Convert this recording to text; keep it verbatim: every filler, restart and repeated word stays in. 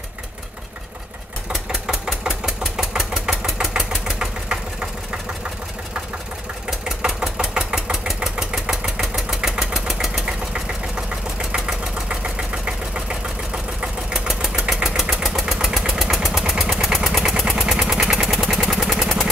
(no speech)